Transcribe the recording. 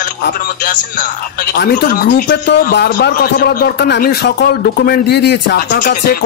গ্রুপের মধ্যে আছেন না? আপনাকে আমি তো গ্রুপে তো বারবার কথা বলার দরকার নেই, আমি সকল ডকুমেন্ট দিয়ে দিয়েছি আপনার কাছে।